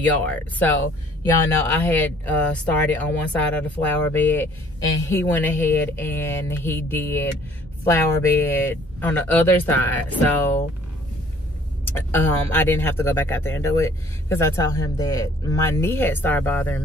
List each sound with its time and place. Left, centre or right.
0.0 s speech: centre
12.1 s speech: centre